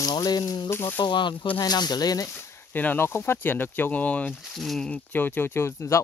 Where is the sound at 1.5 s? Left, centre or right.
Left.